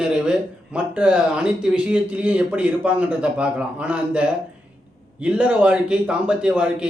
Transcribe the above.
நிறைவு, மற்ற அனைத்து விஷயத்திலையும் எப்படி இருப்பாங்கன்றதை பார்க்கலாம். ஆனால் இந்த இல்லற வாழ்க்கை, தாம்பத்திய வாழ்க்கை.